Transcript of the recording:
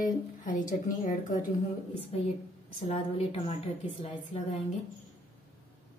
हरी चटनी add कर रही हूँ। इस पर ये सलाद वाले टमाटर की स्लाइस लगाएंगे।